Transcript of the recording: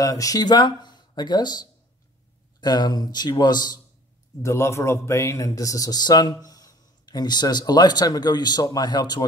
Sheeva, I guess. She was the lover of Bane, and this is her son. And he says, a lifetime ago you sought my help to